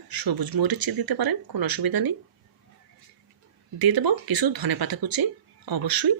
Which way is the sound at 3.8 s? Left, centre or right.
Right.